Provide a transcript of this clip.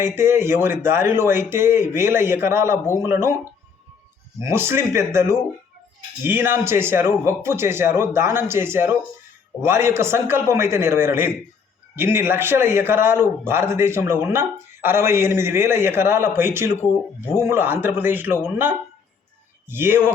అయితే ఎవరి దారిలో అయితే వేల ఎకరాల భూములను ముస్లిం పెద్దలు ఈనాం చేశారు, వక్ఫు చేశారు, దానం చేశారు, వారి యొక్క సంకల్పం అయితే నెరవేరలేదు. ఇన్ని లక్షల ఎకరాలు భారతదేశంలో ఉన్న 68,000 ఎకరాల పైచిలుకు భూములు ఆంధ్రప్రదేశ్లో ఉన్న ఏ